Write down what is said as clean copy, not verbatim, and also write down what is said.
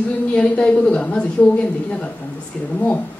分にやりたいことがまず表現できなかったんですけれども。